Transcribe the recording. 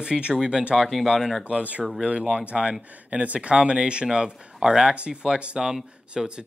Feature we've been talking about in our gloves for a really long time, and it's a combination of our AxiFlex thumb, so it's a